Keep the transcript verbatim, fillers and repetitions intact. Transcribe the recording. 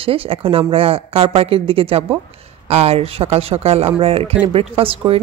শেষ, এখন আমরা কার পার্কের দিকে যাব। আর সকাল সকাল আমরা এখানে ব্রেকফাস্ট করি।